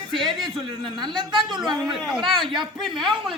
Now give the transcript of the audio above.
செய்தியை சொல்லிருந்தேன், நல்லதுதான் சொல்லுவாங்க உங்களுக்கு. அப்புறம் எப்பயுமே உங்களுக்கு.